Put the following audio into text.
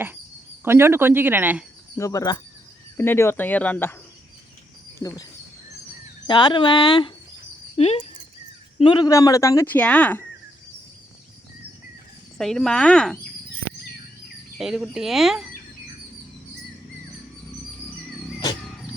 கொஞ்சோண்டு கொஞ்சிக்கிறேனே. இங்கே போடுறா, பின்னாடி ஒருத்தன் ஏறுறான்டா. இங்கே பாரு, யாருவன்? 100 கிராமோட தங்கச்சியா? சைடுமா, சைடு குட்டியே.